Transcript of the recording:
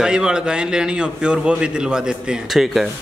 साहिवाल गाय लेनी हो प्योर वो भी दिलवा देते हैं। ठीक है।